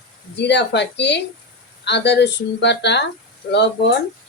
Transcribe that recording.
জিরা ফাঁকি, আদা রসুন বাটা, লবণ।